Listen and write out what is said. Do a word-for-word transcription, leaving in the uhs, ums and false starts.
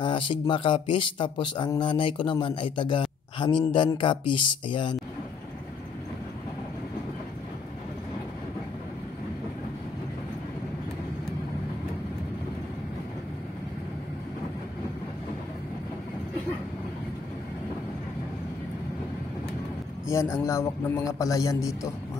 Uh, Sigma Capiz, tapos ang nanay ko naman ay taga Jamindan Capiz. Ayan. Yan ang lawak ng mga palayan dito.